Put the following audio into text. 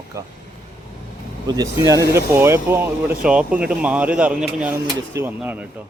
നോക്കാം. അപ്പോൾ ജസ്റ്റ് ഞാനിതിൽ പോയപ്പോൾ ഇവിടെ ഷോപ്പ് ഇങ്ങോട്ട് മാറിയത് അറിഞ്ഞപ്പോൾ ഞാനൊന്ന് ജസ്റ്റ് വന്നതാണ് കേട്ടോ.